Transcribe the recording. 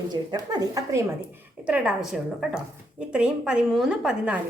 Inch കിട്ടും. മതി, അത്രയും മതി, ഇത്രയുടെ ആവശ്യമുള്ളൂ കേട്ടോ. ഇത്രയും 13 14.